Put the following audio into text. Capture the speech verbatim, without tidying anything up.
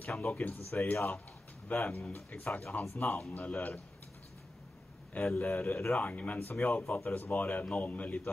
Kan dock inte säga vem exakt hans namn eller, eller rang, men som jag uppfattade så var det någon med lite.